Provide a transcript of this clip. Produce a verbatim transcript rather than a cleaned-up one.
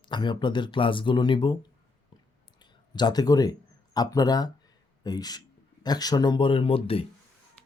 আমি আপনাদের ক্লাসগুলো নিব, যাতে করে আপনারা এই একশো নম্বরের মধ্যে।